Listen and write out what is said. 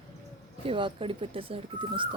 तेव्हा कढीपत्त्याचं झाड किती मस्त.